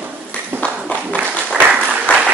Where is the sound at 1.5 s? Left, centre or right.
Right.